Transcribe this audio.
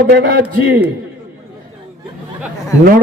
Banerjee.